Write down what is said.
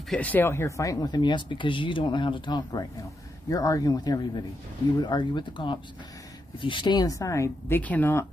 Stay out here fighting with them, yes, because you don't know how to talk right now. You're arguing with everybody. You would argue with the cops. If you stay inside, they cannot.